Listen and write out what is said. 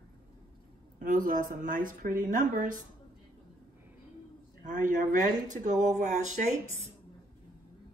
Those are some nice, pretty numbers. All right, y'all ready to go over our shapes?